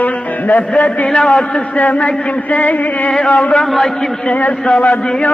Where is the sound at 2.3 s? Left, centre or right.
Left.